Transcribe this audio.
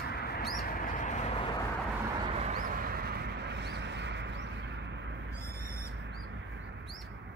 (no speech)